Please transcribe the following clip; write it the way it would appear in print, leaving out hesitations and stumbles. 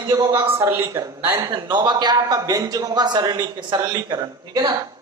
व्यंजकों का सरलीकरण। नाइन्थ नौवा क्या है आपका? व्यंजकों का सरलीकरण, ठीक है ना।